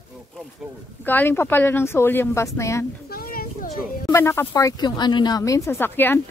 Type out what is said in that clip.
From Seoul. Galing pa pala ng Seoul yung bus na yan. Ba nakapark yung ano namin, sasakyan?